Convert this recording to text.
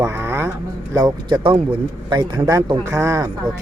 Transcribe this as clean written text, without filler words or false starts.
วาเราจะต้องหมุนไปทางด้านตรงข้ามโอเค